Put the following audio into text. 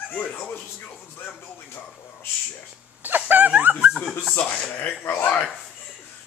Wait, how am I supposed to get off this damn building top? Oh, shit. I'm gonna do suicide. I hate my life.